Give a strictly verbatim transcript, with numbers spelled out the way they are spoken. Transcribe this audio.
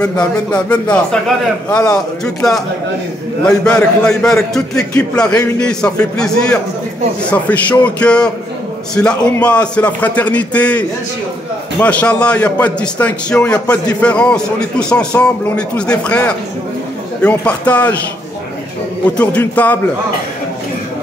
منا منا منا. Voilà, toute la الله يبارك الله يبارك, toute l'équipe là réunie, ça fait plaisir, ça fait chaud au cœur. C'est la Oumma, c'est la fraternité. ما شاء الله, il n'y a pas de distinction, il n'y a pas de différence. On est tous ensemble, on est tous des frères. Et on partage autour d'une table.